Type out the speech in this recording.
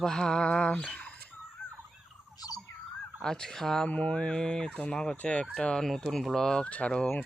বাহান, আজকা মুই তোমাক হচ্ছে একটা নতুন ব্লগ ছাড়ং।